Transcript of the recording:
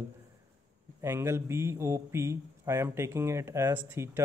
Angle BOP, I am taking it as theta.